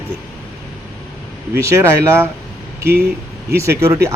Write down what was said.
विषय राहिला की ही सेक्युरिटी.